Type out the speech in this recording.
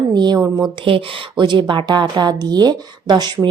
নিয়ে ওর মধ্যে ওই যে বাটাটা দিয়ে 10 মিনিট।